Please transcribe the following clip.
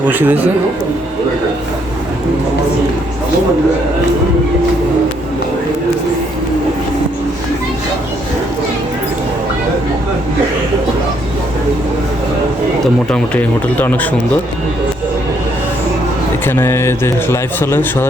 বসিয়ে দিয়েছে। তো মোটামুটি হোটেলটা অনেক সুন্দর। এখানে যে লাইভ চলে।